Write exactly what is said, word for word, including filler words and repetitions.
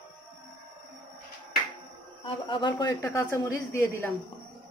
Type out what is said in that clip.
আবার কয়েকটা কাঁচামরিচ দিয়ে দিলাম।